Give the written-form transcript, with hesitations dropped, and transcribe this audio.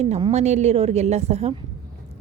ನಮ್ಮ ಮನೆಯಲ್ಲಿರೋರಿಗೆಲ್ಲ ಸಹ.